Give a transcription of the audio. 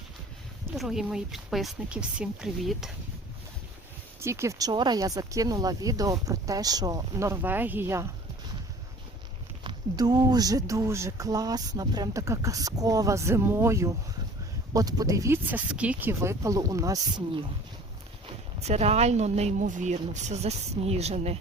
Дорогі мої підписники, всім привіт! Тільки вчора я закинула відео про те, що Норвегія дуже-дуже класна, прям така казкова зимою. От подивіться, скільки випало у нас снігу. Це реально неймовірно, все засніжене.